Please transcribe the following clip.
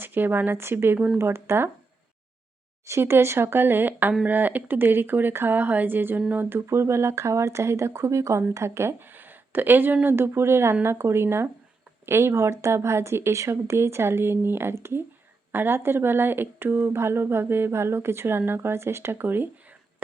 আজকে বানাচ্ছি বেগুন ভর্তা। শীতের সকালে আমরা একটু দেরি করে খাওয়া হয়, যে জন্য দুপুরবেলা খাওয়ার চাহিদা খুবই কম থাকে। তো এই জন্য দুপুরে রান্না করি না, এই ভর্তা ভাজি এসব দিয়েই চালিয়ে নিই আর কি। আর রাতের বেলায় একটু ভালোভাবে ভালো কিছু রান্না করার চেষ্টা করি।